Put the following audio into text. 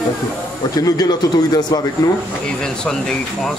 Ok, nou gen lòt otorite ansanm avèk nou. Evenson Derifrance.